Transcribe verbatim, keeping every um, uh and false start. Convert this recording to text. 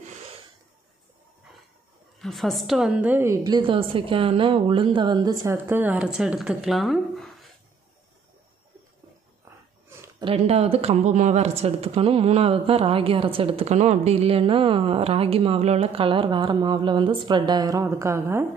First வந்து இட்லி தோசைக்கான உளுந்தை வந்து சேர்த்து அரைச்சி எடுத்துக்கலாம். ரெண்டாவது கம்பு மாவு அரைச்சி எடுத்துக்கணும். மூணாவது தான் ராகி அரைச்சி எடுத்துக்கணும். அப்படி இல்லைன்னா ராகி மாவில் உள்ள கலர் வேறு மாவில் வந்து ஸ்ப்ரெட் ஆயிரும். அதுக்காக.